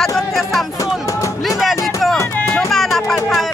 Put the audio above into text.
Doktè Samson, li lè li tan, jan bagay la pral parèt.